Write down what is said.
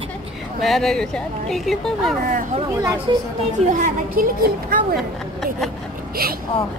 May ara siya. Kili power. You like this means you have a kili kili power. Oh.